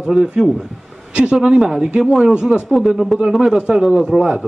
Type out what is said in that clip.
Del fiume. Ci sono animali che muoiono su una sponda e non potranno mai passare dall'altro lato.